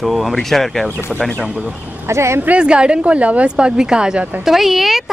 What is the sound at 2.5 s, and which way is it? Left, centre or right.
Speech, right.